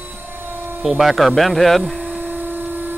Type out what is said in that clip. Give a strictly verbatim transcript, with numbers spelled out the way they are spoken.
Pull back our bend head.